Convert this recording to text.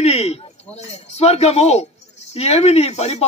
స్వర్గము, ఏమి నీ పరిపాలన.